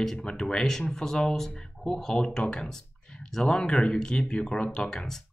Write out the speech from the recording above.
Motivation for those who hold tokens. The longer you keep Ucroo tokens,